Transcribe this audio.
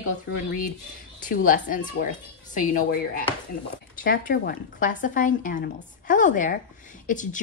Go through and read 2 lessons worth so you know where you're at in the book. Chapter 1, Classifying Animals. Hello there. It's